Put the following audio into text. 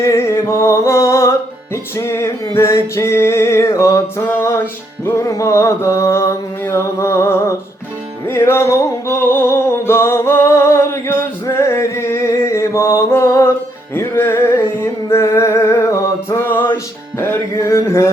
Ağlar, içimdeki ateş durmadan yanar. Viran oldu dağlar, gözlerim ağlar, yüreğimde ateş her gün.